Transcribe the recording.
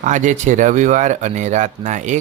આજે છે રવિવાર અને રાતના 1.